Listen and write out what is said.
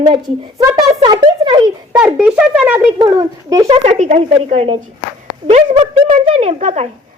करण्याची, स्वतःसाठीच नाही तर देशाचा नागरिक म्हणून देशासाठी काहीतरी करण्याची. देशभक्ती म्हणजे नेमकं काय?